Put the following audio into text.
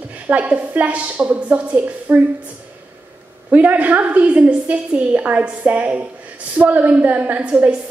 like the flesh of exotic fruit. We don't have these in the city, I'd say, swallowing them until they